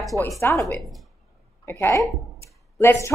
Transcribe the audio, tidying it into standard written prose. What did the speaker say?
To what you started with. Okay? Let's try.